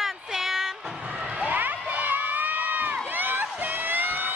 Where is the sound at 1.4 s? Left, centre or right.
Right.